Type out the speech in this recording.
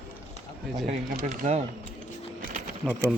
এই যে income tax দাও। নতুন।